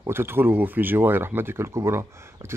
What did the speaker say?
وتدخله في جوار رحمتك الكبرى.